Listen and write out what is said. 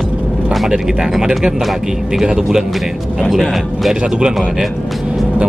Ramadan kita. Ramadan kan bentar lagi, tinggal satu bulan mungkin ya. Satu bulan ya. Nggak ada satu bulan malahan ya.